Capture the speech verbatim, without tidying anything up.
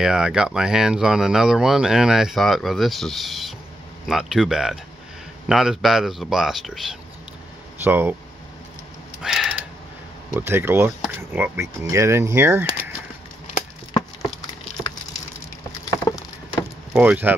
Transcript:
Yeah, I got my hands on another one and I thought, well, this is not too bad. Not as bad as the blasters. So we'll take a look what we can get in here. Always had